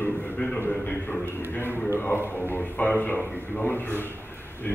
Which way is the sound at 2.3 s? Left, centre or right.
Left.